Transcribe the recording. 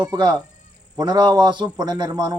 లోపుగా పునరావాసం, పునర్నిర్మాణం.